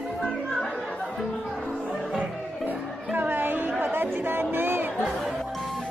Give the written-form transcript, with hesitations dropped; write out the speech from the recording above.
かわいい子たちだね。